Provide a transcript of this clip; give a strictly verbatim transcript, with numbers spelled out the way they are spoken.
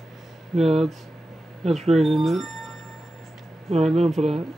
Yeah, that's, that's great, isn't it? Alright, enough of that.